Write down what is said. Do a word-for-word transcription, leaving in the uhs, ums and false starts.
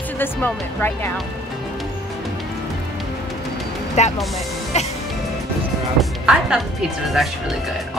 This moment right now. That moment. I thought the pizza was actually really good.